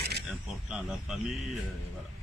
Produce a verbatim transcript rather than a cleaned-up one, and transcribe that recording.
Important à la famille, euh, voilà.